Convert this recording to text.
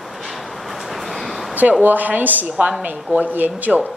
所以我很喜欢美国研究。